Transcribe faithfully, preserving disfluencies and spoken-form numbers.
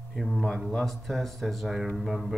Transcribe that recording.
In my last test, as I remember,